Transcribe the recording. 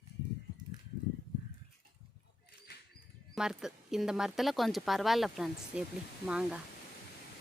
இந்த மரத்தில் கொஞ்சம் பரவாயில்ல ஃப்ரெண்ட்ஸ். எப்படி மாங்காய்.